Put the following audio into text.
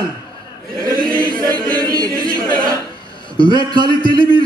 Belediye hizmetlerini gecikmeden ve kaliteli bir